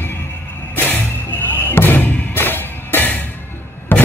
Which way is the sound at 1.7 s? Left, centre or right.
Left.